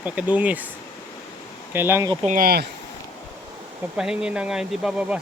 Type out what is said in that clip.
Pagkadungis. Kailangan ko pong magpahingi ng hindi bababa.